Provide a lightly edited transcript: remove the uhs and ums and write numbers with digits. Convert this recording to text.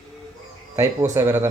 தைப்பூச விரதம்.